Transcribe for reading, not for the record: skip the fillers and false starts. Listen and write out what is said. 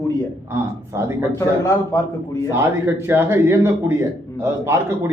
சாதி கட்சியால் பார்க்கக்கூடிய, சாதி கட்சியாக இயங்கக்கூடிய, அதாவது பார்க்கக்கூடிய.